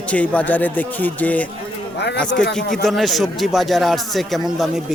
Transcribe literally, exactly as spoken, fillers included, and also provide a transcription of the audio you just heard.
এই বাজারে দেখি যে আজকে কি কি ধরনের সবজি বাজারে আসছে, কেমন দামে।